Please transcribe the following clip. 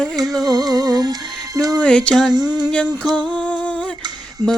ลม ด้วยฉันยังคอย